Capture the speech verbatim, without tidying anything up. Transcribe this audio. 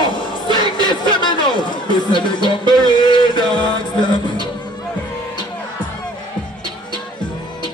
Sing this to me now. Me say big up the real dogs them.